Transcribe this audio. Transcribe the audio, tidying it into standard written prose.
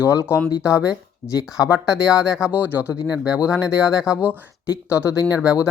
জল কম দিতে হবে। যে খাবারটা দেওয়া দেখাবো, যতদিনের ব্যবধানে দেওয়া দেখাবো, ঠিক ততদিনের ব্যবধান।